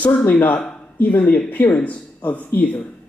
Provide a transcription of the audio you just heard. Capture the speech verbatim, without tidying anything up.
Certainly not even the appearance of either.